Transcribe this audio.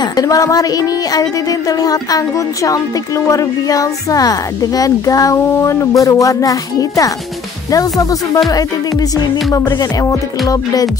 Dan malam hari ini Ayu Ting Ting terlihat anggun cantik luar biasa dengan gaun berwarna hitam. Dan status terbaru Ayu Ting Ting di sini memberikan emotik love dan